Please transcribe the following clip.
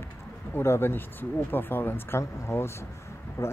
Oder wenn ich zu Opa fahre ins Krankenhaus oder